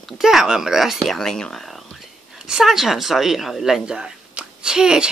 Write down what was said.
即係我又唔係第一時間拎㗎嘛，山長水遠去拎就係車。